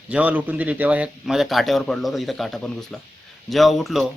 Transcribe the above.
जेव्हा लुटून दिली तेव्हा ह्या माझ्या काट्यावर पडलो होता, इथं काटा पण घुसला. जेव्हा उठलो.